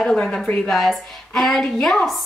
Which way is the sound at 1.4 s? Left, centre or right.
Centre.